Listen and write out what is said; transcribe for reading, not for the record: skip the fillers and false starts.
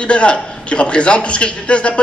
Libéral, qui représente tout ce que je déteste de la